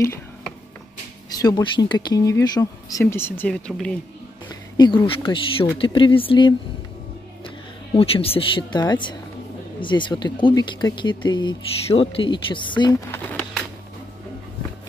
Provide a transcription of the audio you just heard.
Все, больше никакие не вижу. 79 рублей. Игрушка счеты привезли. Учимся считать. Здесь вот и кубики какие-то, и счеты, и часы.